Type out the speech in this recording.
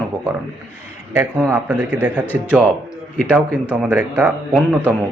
উপকরণ। এখন আপনাদেরকে দেখাচ্ছি জব, এটাও কিন্তু আমাদের একটা অন্যতম।